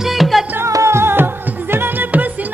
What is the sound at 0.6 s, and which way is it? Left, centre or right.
Music, right.